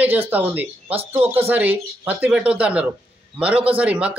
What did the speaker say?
చేస్తూ ఉంది. ఫస్ట్ ఒక్కసారి పత్తి పెట్టొద్దు అన్నారు, మరొకసారి మక్క.